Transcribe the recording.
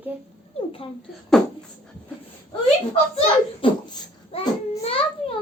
İyiyim kanki. Ay patlar. Ben ne yapıyorum?